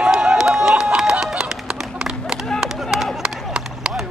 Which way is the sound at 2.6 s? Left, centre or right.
Centre.